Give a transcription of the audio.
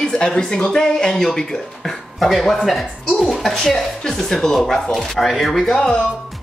Every single day and you'll be good. Okay, what's next? Ooh, a chip. Just a simple little ruffle. All right, here we go.